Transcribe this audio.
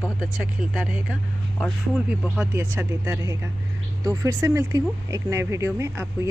बहुत अच्छा खिलता रहेगा और फूल भी बहुत ही अच्छा देता रहेगा। तो फिर से मिलती हूँ एक नए वीडियो में। आपको ये।